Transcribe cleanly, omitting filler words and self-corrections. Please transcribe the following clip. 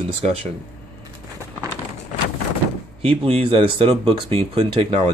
Discussion. He believes that instead of books being put in technology,